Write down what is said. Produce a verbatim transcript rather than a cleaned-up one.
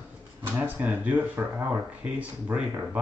And that's gonna do it for our case break. Our